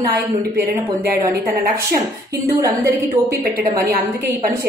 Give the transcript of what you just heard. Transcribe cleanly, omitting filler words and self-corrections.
నాయక్ నుండి ప్రేరణ పొందాడు అని, తన లక్ష్యం హిందువులందరికీ టోపీ పెట్టడం అని, అందుకే ఈ పని.